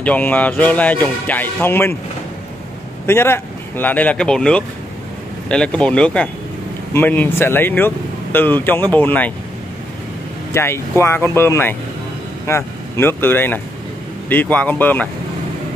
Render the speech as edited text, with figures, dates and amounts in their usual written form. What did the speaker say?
Dòng rơ le dòng chạy thông minh. Thứ nhất á, là đây là cái bồn nước. Đây là cái bồn nước á. Mình sẽ lấy nước từ trong cái bồn này chạy qua con bơm này ha. Nước từ đây này đi qua con bơm này.